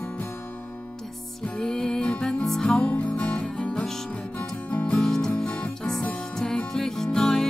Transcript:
Des Lebens Hauch erlosch mit dem Licht, das sich täglich neu.